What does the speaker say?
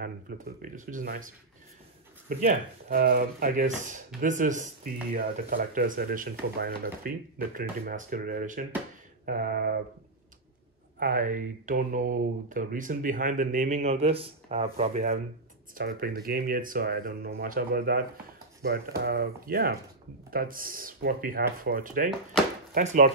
And flip through the pages, which is nice. But yeah, I guess this is the collector's edition for Bayonetta 3, the Trinity Masquerade edition. I don't know the reason behind the naming of this. I probably haven't started playing the game yet, so I don't know much about that. But yeah, that's what we have for today. Thanks a lot.